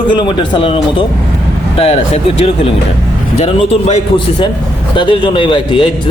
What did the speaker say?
Kilometre চালানোর মতো tyre আছে, একদম 0 কিলোমিটার। যারা নতুন বাইক খুঁজতেছেন তাদের জন্য এই বাইকটি। এই।